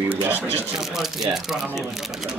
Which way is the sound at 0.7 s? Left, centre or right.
Centre.